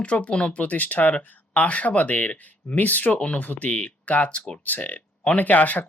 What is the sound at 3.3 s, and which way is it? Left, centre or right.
Speech, left.